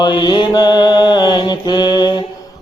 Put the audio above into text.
Неньки.